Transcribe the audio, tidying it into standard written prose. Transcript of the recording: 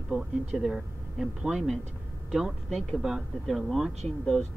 People into their employment don't think about that they're launching those.